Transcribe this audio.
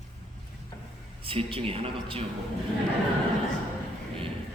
셋 중에 하나겠죠. 예.